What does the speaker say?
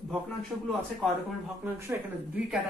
ভগ্নাংশগুলো আছে, কয় রকমের ভগ্নাংশ, এখানে দুই।